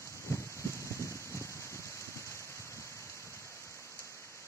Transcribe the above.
(no speech)